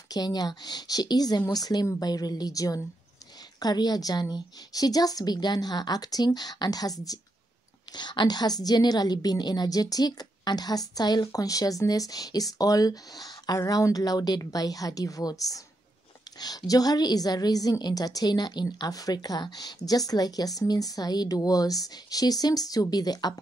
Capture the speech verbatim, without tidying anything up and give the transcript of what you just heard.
Kenya. She is a Muslim by religion. Career journey. She just began her acting and has and has generally been energetic, and her style consciousness is all around lauded by her devotees. Johari is a rising entertainer in Africa, just like Yasmin Said was. She seems to be the